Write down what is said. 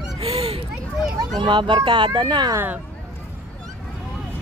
Bumabarkada na.